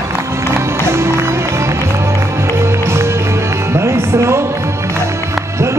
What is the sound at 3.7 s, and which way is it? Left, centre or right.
Music, right.